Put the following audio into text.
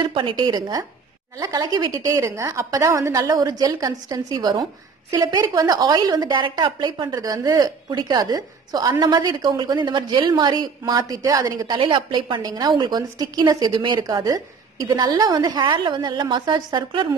பண்ணிட்டே இருங்க. நல்லா கலக்கி விட்டுட்டே இருங்க. அப்பதான் வந்து நல்ல ஒரு ஜெல் கன்சிஸ்டன்சி வரும். சில பேருக்கு வந்து ஆயில் வந்து டைரக்டா அப்ளை பண்றது வந்து பிடிக்காது. ஸோ அந்த மாதிரி இருக்கவங்களுக்கு வந்து இந்த மாதிரி ஜெல் மாதிரி மாத்திட்டு அதை நீங்க தலையில அப்ளை பண்ணீங்கன்னா உங்களுக்கு வந்து ஸ்டிக்கினஸ் எதுவுமே இருக்காது. இது நல்லா வந்து ஹேர்ல வந்து நல்லா மசாஜ் சர்க்குலர்.